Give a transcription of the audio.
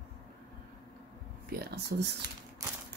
Yeah, so this is.